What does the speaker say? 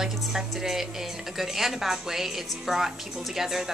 Like, it's affected it in a good and a bad way. It's brought people together that